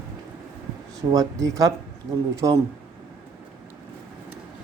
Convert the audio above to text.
สวัสดีครับท่านผู้ชม